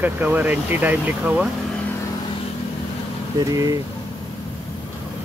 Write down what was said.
का cover anti dive लिखा हुआ। फिर ये।